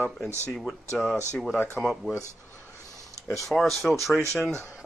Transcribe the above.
Up and see what I come up with. As far as filtration,